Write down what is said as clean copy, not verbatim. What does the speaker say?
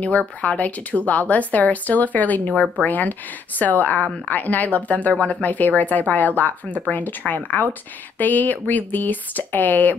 Newer product to Lawlss. They're still a fairly newer brand, so I love them. They're one of my favorites. I buy a lot from the brand to try them out. They released a